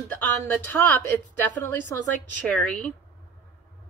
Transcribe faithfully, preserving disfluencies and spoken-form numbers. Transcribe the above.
On the top, it definitely smells like cherry.